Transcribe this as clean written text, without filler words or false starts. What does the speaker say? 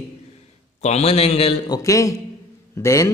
Common angle, okay. Then.